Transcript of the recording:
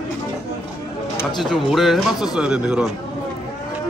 같이 좀 오래 해봤었어야 되는데 그런.